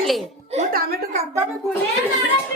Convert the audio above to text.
હું ટામેટું કાપવા બોલી.